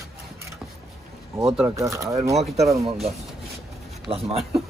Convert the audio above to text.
Otra caja. A ver, me voy a quitar las manos.